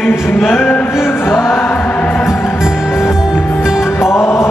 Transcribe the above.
To learn to fly.